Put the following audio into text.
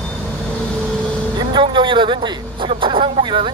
임종룡이라든지 지금 최상목이라든지.